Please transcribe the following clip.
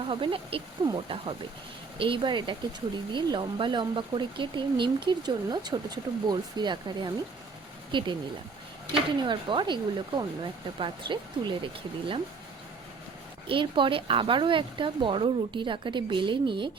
হবে না, একটু মোটা হবে। এইবার এটাকে ছুরি দিয়ে লম্বা লম্বা করে কেটে নিমকির জন্য ছোট ছোট বরফির আকারে আমি কেটে নিলাম। কেটে নেওয়ার পর এগুলোকে অন্য একটা পাত্রে তুলে রেখে দিলাম। এরপরে আবারও একটা বড় রুটির আকারে বেলে নিয়ে।